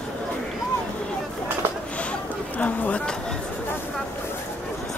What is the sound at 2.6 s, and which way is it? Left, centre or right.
Speech, centre.